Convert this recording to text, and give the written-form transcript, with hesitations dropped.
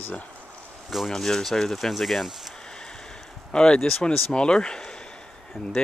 Going on the other side of the fence again. Alright, this one is smaller, and